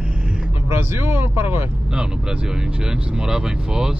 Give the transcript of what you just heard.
No Brasil ou no Paraguai? Não, no Brasil. A gente antes morava em Foz.